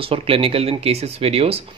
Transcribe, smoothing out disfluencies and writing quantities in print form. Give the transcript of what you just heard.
For clinical and cases videos.